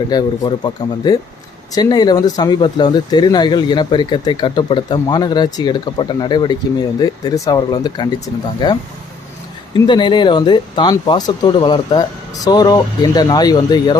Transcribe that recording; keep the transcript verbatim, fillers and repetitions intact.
ஒரு ஒரு பக்கம் வந்து சென்னையில் வந்து சமீபத்தில் வந்து தெருநாய்கள் இனப்பெருக்கத்தை கட்டுப்படுத்த மாநகராட்சி எடுக்கப்பட்ட நடவடிக்கையுமே வந்து திரிஷா அவர்கள் வந்து கண்டிச்சிருந்தாங்க. இந்த நிலையில் வந்து தான் பாசத்தோடு வளர்த்த சோரோ என்ற நாய் வந்து இறந்து.